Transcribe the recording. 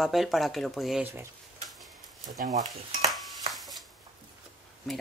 Papel para que lo pudierais ver. Lo tengo aquí.